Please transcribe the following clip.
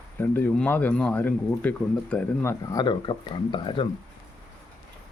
രണ്ട് ചുമ്മാതെ ഒന്നും ആരും കൂട്ടിക്കൊണ്ട് തരുന്ന കാലമൊക്കെ പണ്ടായിരുന്നു.